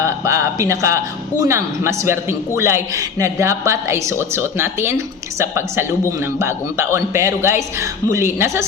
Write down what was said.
Pinakaunang maswerteng kulay na dapat ay suot-suot natin sa pagsalubong ng bagong taon. Pero guys, muli nasa